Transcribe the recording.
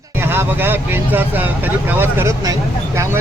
हा बघा, ट्रेनचा कधी प्रवास करत नाही, त्यामुळे.